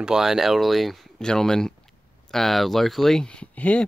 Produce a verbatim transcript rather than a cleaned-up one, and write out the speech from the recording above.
By an elderly gentleman uh, locally here.